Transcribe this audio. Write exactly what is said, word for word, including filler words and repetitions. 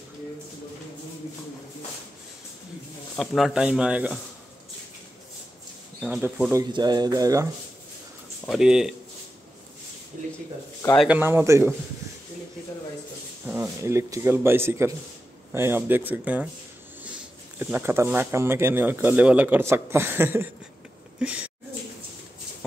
अपना टाइम आएगा। यहाँ पे फोटो खिंचाया जाएगा। और ये इलेक्ट्रिकल काय का नाम होता है वो? Electrical bicycle. हाँ, इलेक्ट्रिकल बाइसिकल है, आप देख सकते हैं। इतना खतरनाक काम मैकेनिकल वाला कर सकता है।